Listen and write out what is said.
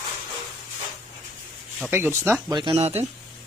Okay, goods na. Balikan natin.